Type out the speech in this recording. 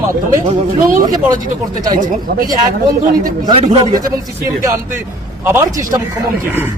মাধ্যমে তৃণমূলকে পরাজিত করতে চাইছে। এই যে এক বন্ধনীতে বিজেপি, কংগ্রেস এবং সিপিএম কে আনতে আবার চেষ্টা মুখ্যমন্ত্রী।